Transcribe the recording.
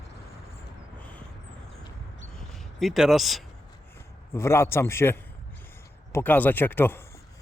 I teraz wracam się pokazać, jak to